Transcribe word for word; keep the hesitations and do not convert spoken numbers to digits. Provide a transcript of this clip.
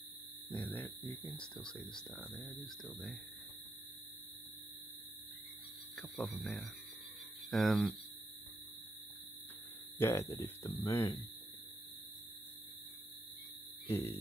Yeah, there, you can still see the star there. It is still there. A couple of them now. Um, yeah, that if the moon is